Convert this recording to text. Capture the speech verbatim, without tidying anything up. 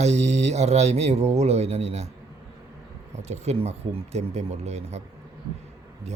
อะไรไม่รู้เลยนะนี่นะ เขาจะขึ้นมาคุมเต็มไปหมดเลยนะครับ